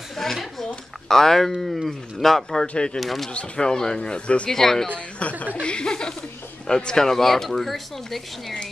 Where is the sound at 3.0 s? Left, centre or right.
Centre.